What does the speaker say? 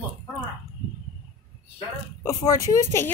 Look, turn around. Better? Before Tuesday.